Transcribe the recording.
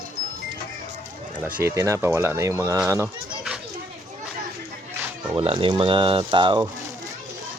Alas 7 na, pawala na yung mga ano. Pawala na yung mga tao.